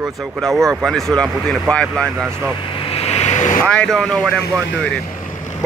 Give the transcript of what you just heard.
Road, so we could have worked on this road and put in the pipelines and stuff. I don't know what I'm going to do with it.